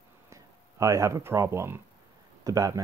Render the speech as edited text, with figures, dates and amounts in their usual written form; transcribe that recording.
I have a problem, the Batman.